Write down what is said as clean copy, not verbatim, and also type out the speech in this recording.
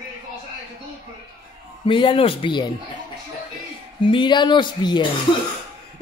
Míranos bien. Míranos bien.